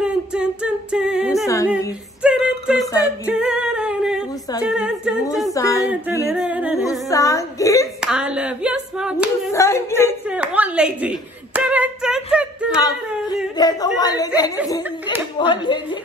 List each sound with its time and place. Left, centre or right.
0.0 s a capella: centre
2.2 s a sound: centre
3.3 s singing: centre
4.6 s humming: centre
5.5 s a sound: centre
5.9 s singing: centre
7.1 s hiccup: centre
8.0 s clapping: centre
9.5 s a sound: centre
10.2 s clapping: centre
13.6 s chatter: centre
15.3 s a sound: centre